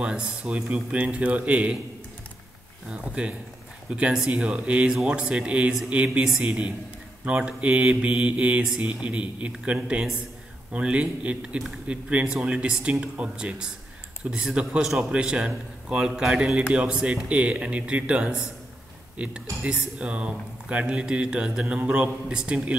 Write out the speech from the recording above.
Once. So if you print here A, okay, you can see here A is what? Set A is A B C D, not A B A C E D. It contains only, it prints only distinct objects. So this is the first operation called cardinality of set A, and it returns it this cardinality returns the number of distinct